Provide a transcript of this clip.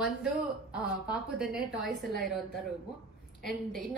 ಒಂದು ಪಾಪುದನ್ನೇ ಟಾಯ್ಸ್ ಎಲ್ಲ ಇರುವಂತ ರೂಮು. ಅಂಡ್.